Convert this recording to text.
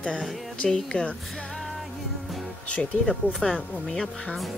的这个水滴的部分，我们要把它。